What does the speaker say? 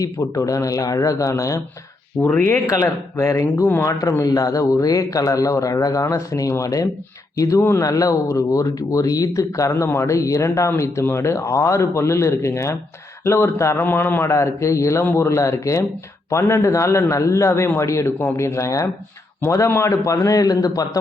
பொட்டோட நல்ல அழகான ஒரே கலர், வேற எங்கும் மாற்றம் இல்லாத ஒரே கலரில் ஒரு அழகான சினை மாடு. இதுவும் நல்ல ஒரு ஒரு ஒரு ஈத்து கறந்த மாடு, இரண்டாம் ஈத்து மாடு, 6 பல்லில் இருக்குங்க. நல்ல ஒரு தரமான மாடாக இருக்குது, இளம்பொருளாக இருக்குது. 12 நாளில் நல்லாவே மடி எடுக்கும் அப்படின்றாங்க. மொத மாடு 17லேருந்து 19.